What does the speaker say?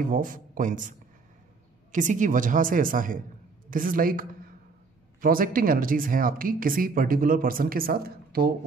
Of coins, किसी की वजह से ऐसा है। This is like projecting energies हैं आपकी किसी पर्टिकुलर पर्सन के साथ, तो।